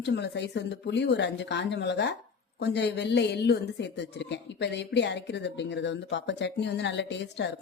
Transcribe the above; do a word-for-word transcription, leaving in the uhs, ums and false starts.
மிளகா சைஸ் வந்து புளி, ஒரு அஞ்சு காஞ்ச மிளகா, கொஞ்சம் வெள்ளை எள்ளு வந்து சேர்த்து வச்சிருக்கேன். இப்போ இதை எப்படி அரைக்கிறது அப்படிங்கிறத வந்து பார்ப்போம். சட்னி வந்து நல்ல டேஸ்ட்டாக இருக்கும்.